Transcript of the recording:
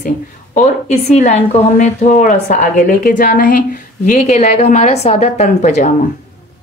और इसी लाइन को हमने थोड़ा सा आगे लेके जाना है। ये कहलाएगा हमारा सादा तंग पजामा।